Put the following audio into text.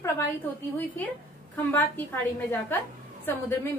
प्रवाहित होती हुई फिर खंबात की खाड़ी में जाकर समुद्र में।